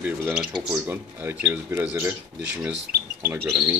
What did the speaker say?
Birbirlerine çok uygun. Erkeğimiz biraz iri, dişimiz ona göre.